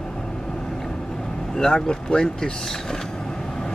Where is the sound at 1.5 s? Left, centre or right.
Centre.